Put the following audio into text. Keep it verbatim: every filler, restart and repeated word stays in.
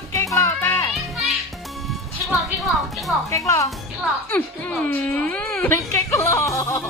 เก๊กหล่อแต่ เก๊กหล่อเก๊กหล่อเก๊กหล่อ เก๊กหล่อ เก๊กหล่อ อืมเก๊กหล่อ